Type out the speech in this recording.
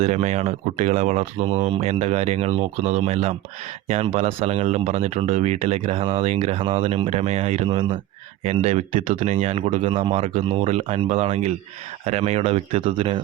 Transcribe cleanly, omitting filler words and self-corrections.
രമയാണ്. കുട്ടികളെ വളർത്തുന്നതും എന്റെ കാര്യങ്ങൾ നോക്കുന്നതുമെല്ലാം. ഞാൻ പല സ്ഥലങ്ങളിലും പറഞ്ഞിട്ടുണ്ട് വീട്ടിലെ ഗൃഹനാഥയും ഗൃഹനാഥനും രമയായിരുന്നുവെന്ന്. എന്റെ വ്യക്തിത്വത്തിന് ഞാൻ കൊടുക്കുന്ന മാർക്ക് 100-ൽ 50 ആണെങ്കിൽ രമയുടെ വ്യക്തിത്വത്തിന്.